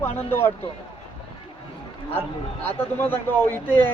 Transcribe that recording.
आनंद वाटतो. आता तुम्हाला सांगतो भाऊ, इथे.